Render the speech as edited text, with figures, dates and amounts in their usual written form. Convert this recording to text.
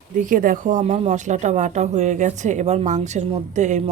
দিকে দেখো আমার মশলাটা বাটা হয়ে গেছে। এবার মাংসের মধ্যে এই